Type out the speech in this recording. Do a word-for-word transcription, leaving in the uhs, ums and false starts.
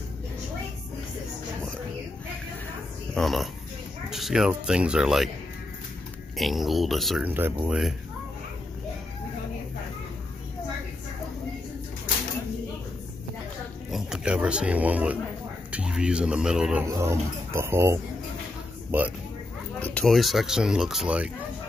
But I don't know. Just see how things are like angled a certain type of way. I don't think I've ever seen one with T Vs in the middle of the, um, the hall. But the toy section looks like